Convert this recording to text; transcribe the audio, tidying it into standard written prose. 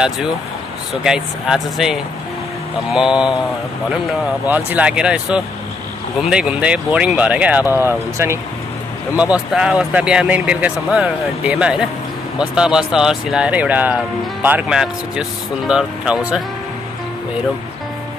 दाजु। So guys, आज चाहिँ म भनौँ न अब अल्छी लागेर यसो घुम्दै घुम्दै बोरिङ भएर क्या, अब हुन्छ नि रुममा बस्दा बस्दा बिहानदेखि बेलुकासम्म डेमा होइन, बस्दा बस्दा अल्छी लागेर एउटा पार्कमा आएको छु। जो सुन्दर ठाउँ छ, हेरौँ।